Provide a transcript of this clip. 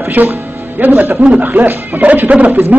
في شغل. يجب ان تكون الأخلاق، ما تقعدش تضرب في زميلك.